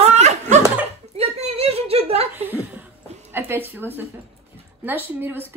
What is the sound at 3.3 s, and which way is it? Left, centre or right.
Speech, centre.